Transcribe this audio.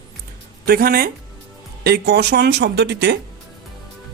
তো এখানে এই কশন শব্দটিতে